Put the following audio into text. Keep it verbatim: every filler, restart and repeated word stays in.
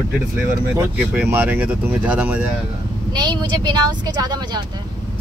Flavour में धक्के पे मारेंगे तो तुम्हें ज्यादा मजा आएगा। नहीं, मुझे बिना उसके ज्यादा मजा आता है।